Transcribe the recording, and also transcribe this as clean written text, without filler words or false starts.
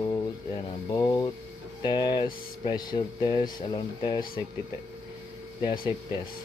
Ayan, both test, pressure test, alarm test, safety test, safe test.